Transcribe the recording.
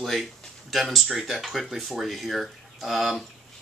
Demonstrate that quickly for you here.